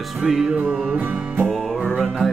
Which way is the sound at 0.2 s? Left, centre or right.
Centre.